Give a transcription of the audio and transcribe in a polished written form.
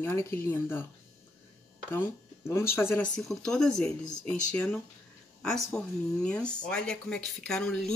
Olha que lindo, ó. Então, vamos fazendo assim com todos eles, enchendo as forminhas. Olha como é que ficaram lindos.